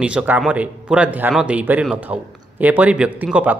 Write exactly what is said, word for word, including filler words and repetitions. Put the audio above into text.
ନିଜ କାମରେ ପୂରା ଧ୍ୟାନ ଦେଇପାରି ନଥାଉ। ଏପରି ବ୍ୟକ୍ତିଙ୍କ ପାଖ।